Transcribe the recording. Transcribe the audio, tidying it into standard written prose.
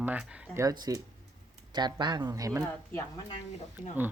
มา เดี๋ยวสิจัดบ้างให้มัน เถียงมานั่งอยู่ดอกพี่น้อง